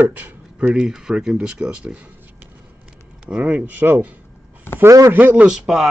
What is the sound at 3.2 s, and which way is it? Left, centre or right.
Speech, centre.